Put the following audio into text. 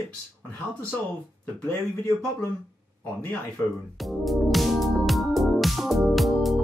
Tips on how to solve the blurry video problem on the iPhone.